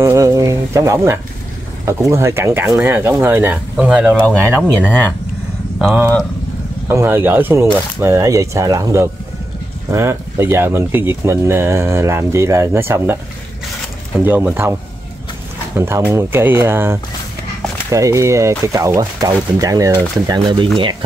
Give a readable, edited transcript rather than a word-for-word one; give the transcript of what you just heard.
Trống lỏng nè, và cũng có hơi cặn cặn nè ha, ống hơi nè, ống hơi lâu lâu ngại đóng vậy nè ha. Đó, ống hơi gỡ xuống luôn rồi mà nãy giờ xài là không được. Đó, bây giờ mình cứ việc mình làm vậy là nó xong đó. Mình vô mình thông cái cầu á, cầu tình trạng này là tình trạng này bị nghẹt.